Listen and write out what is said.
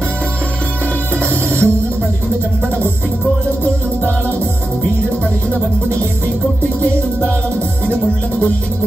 ശൂരൻ പടയുടെ ചമ്പട കൊട്ടിക്കോലം തുള്ളും താളം, വീരൻ പടയുടെ വൻമുടി ഏന്തി കൊട്ടിക്കേറും താളം, ഇത് മുള്ളൻ കൊല്ലി.